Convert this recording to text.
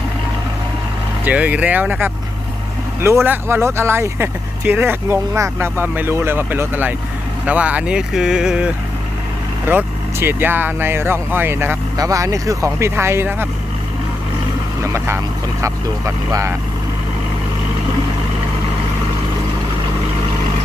เจออีกแล้วนะครับ รู้แล้วว่ารถอะไร ทีแรกงงมากนะว่าไม่รู้เลยว่าเป็นรถอะไร แต่ว่าอันนี้คือ รถฉีดยาในร่องอ้อยนะครับ แต่ว่าอันนี้คือของพี่ไทยนะครับ เดี๋ยวมาถามคนขับดูก่อนว่า